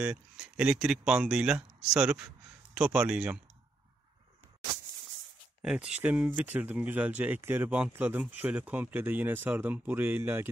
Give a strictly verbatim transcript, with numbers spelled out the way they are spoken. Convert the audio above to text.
Elektrik bandıyla sarıp toparlayacağım. Evet, işlemi bitirdim. Güzelce ekleri bantladım. Şöyle komple de yine sardım. Buraya illaki